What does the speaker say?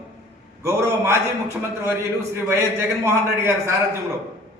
గౌరవ మాజీ ముఖ్యమంత్రి వర్యులు శ్రీ వైఎస్ జగన్మోహన్ రెడ్డి గారి సారథ్యంలో.